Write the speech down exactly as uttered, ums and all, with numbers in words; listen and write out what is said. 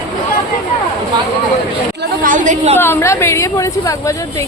তো আমরা বেরিয়ে পড়েছি বাগবাজার।